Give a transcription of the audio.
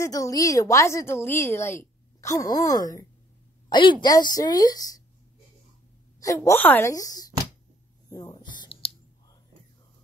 It deleted? Why is it deleted? Like, come on. Are you that serious? Like, why? Like, this is, you know.